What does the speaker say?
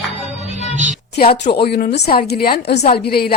Tiyatro oyununu sergileyen özel bireyler.